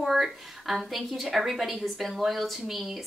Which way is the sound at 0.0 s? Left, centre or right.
Centre.